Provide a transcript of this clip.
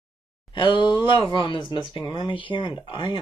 Hello everyone, this is Miss Pink Mermaid here, and I